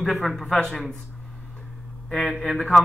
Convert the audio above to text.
Different professions, and the